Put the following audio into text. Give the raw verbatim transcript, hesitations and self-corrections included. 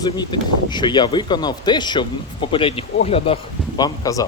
Розуміти, що я виконав те, що в попередніх оглядах вам казав.